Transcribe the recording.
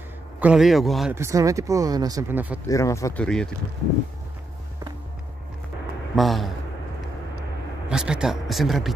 Quella lì è uguale, secondo me tipo era una fattoria tipo. Ma aspetta, è sempre abitata.